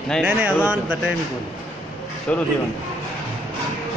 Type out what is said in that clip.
نہیں، نہیں، اذان the time ہی کوئی۔ شروع تھی ونڄ۔